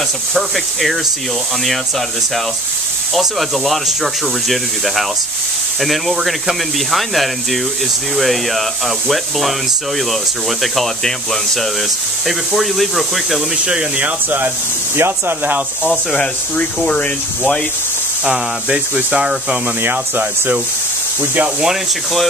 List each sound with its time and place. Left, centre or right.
0.3 s speech: centre
3.2 s speech: centre
10.6 s speech: centre
13.7 s speech: right
15.0 s speech: right
16.5 s speech: left
18.2 s speech: centre
19.8 s speech: right